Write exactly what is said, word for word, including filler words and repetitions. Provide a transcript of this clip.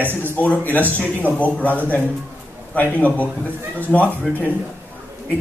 Yes, it is more of illustrating a book rather than writing a book, because it was not written. It